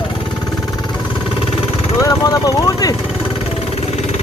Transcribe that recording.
Galera, moda mamute.